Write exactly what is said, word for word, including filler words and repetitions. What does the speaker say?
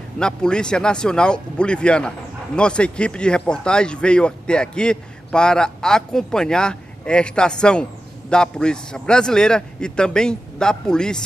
Na Polícia Nacional Boliviana. Nossa equipe de reportagem veio até aqui para acompanhar esta ação da polícia brasileira e também da polícia.